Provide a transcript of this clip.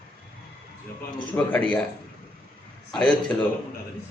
శుభఘడియ అయోధ్యలో.